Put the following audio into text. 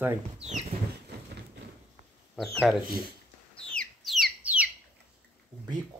Sai. A cara dele. O bico.